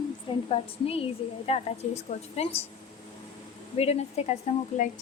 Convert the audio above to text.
Front పార్ట్స్ని ఈజీగా అయితే attach చేసుకోవచ్చు ఫ్రెండ్స్. వీడియో నచ్చితే ఖచ్చితంగా ఒక లైక్.